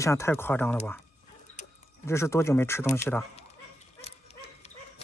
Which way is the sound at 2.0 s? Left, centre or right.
Centre.